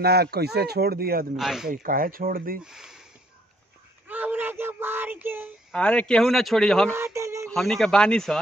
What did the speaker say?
ना कैसे छोड़ दी आदमी? काहे छोड़ दी? हमरा के मार के। अरे केहू ना छोड़ी, हमनी के बानी सन।